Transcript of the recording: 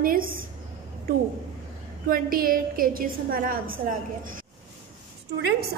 Is 2, 28 kgs हमारा answer आ गया। Students,